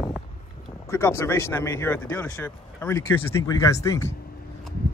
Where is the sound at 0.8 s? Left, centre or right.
Centre.